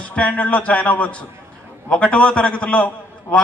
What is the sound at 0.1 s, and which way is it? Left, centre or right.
A man's voice, left.